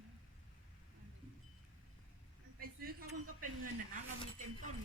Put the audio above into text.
มันไปซื้อเขามันก็เป็นเงินอ่ะนะเรามีเต็มต้น